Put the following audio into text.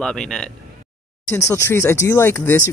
Loving it. Tinsel trees, I do like this. You